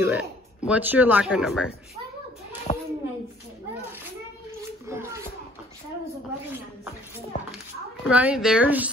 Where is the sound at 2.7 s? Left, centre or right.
Left.